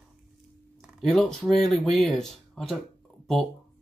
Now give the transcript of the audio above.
It looks really weird. I don't, but.